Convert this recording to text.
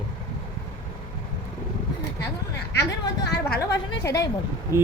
এখন আগের মতো আর ভালোবাসো না, সেটাই বল।